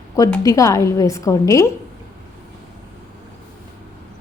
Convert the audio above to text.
కొద్దిగా ఆయిల్ వేసుకోండి.